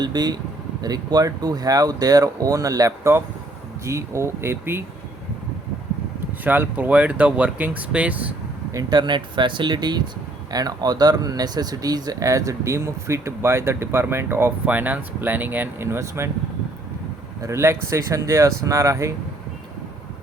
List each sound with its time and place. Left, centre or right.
0.0 s speech: right
6.4 s speech: right
8.7 s speech: right
9.0 s speech: right
10.5 s speech: right
17.4 s speech: right